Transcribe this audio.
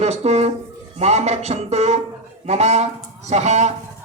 మాం రక్షంతు మమ సహ.